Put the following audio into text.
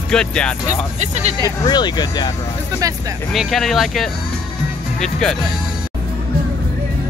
Good dad rock. It's a good dad It's really good dad rock. It's the best dad. If me and Kennedy like it, it's good.